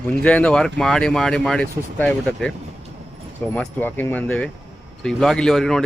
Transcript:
ಮುಂಜಾನೆಯಿಂದ work ಮಾಡಿ ಮಾಡಿ ಮಾಡಿ ಸುಸ್ತಾಗ್ಬಿಟ್ಟತಿ. ಸೊ ಮಸ್ತ್ ವಾಕಿಂಗ್ ಬಂದೇವಿ. ಸೊ ಈ ವ್ಲಾಗ್ ಇಲ್ಲಿವರೆಗೆ ನೋಡಿ.